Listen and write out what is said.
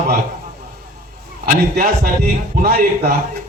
भाग आणि त्यासाठी पुन्हा एकदा.